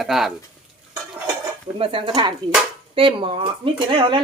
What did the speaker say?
ทาน คุณมาสังฆทานพี่เต็มหมอมีแต่แนว